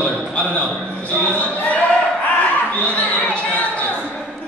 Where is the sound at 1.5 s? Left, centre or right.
Left.